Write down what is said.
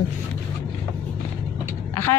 Akala